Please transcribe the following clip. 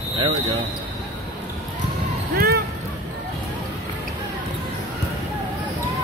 There we go.